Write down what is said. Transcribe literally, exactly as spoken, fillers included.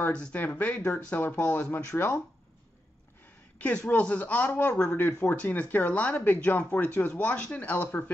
Cards is Tampa Bay. Dirt Seller Paul is Montreal. Kiss Rules is Ottawa. River Dude fourteen is Carolina. Big John forty-two is Washington. Ellifer.